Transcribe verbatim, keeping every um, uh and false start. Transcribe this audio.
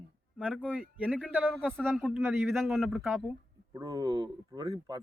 మనకు ఎన్ని క్వింటాల వరకు వస్తుంది అనుకుంటున్నారు ఈ విధంగా ఉన్నప్పుడు కాపు? ఇప్పుడు ఇప్పుడు వరకు.